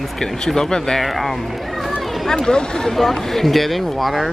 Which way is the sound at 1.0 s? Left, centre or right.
Centre.